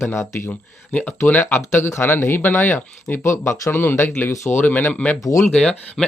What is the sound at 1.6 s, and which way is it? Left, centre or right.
Speech, left.